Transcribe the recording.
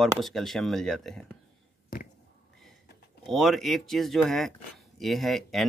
और कुछ कैल्शियम मिल जाते हैं। और एक चीज़ जो है ये है।